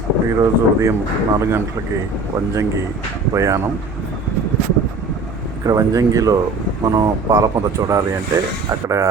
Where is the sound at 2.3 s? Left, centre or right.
Centre.